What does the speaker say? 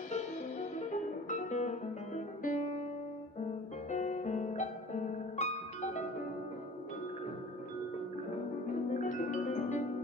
(no speech)